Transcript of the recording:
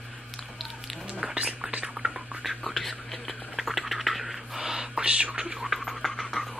Go to sleep, go to sleep, go to sleep, go to sleep.